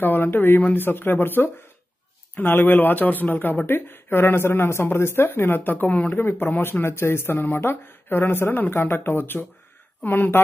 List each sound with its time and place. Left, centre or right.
0.0 s speech: left
6.1 s speech: left